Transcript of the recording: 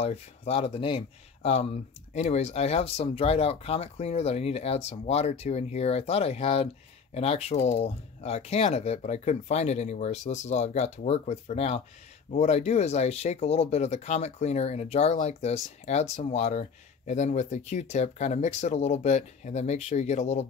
I've thought of the name. Anyways, I have some dried out Comet Cleaner that I need to add some water to in here. I thought I had an actual can of it, but I couldn't find it anywhere, so this is all I've got to work with for now. But what I do is I shake a little bit of the Comet Cleaner in a jar like this, add some water, and then with the Q-tip, kind of mix it a little bit, and then make sure you get a little